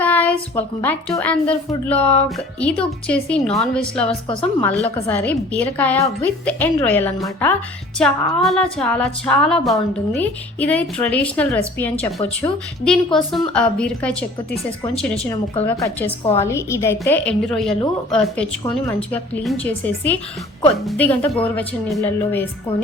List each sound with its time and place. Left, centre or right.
0.0 s a child's voice: centre
5.0 s a woman's voice: centre
16.0 s a woman's voice: left
16.5 s a woman's voice: centre